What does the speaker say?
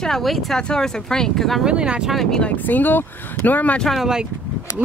Should I wait till I tell her it's a prank? Because I'm really not trying to be like single, nor am I trying to like.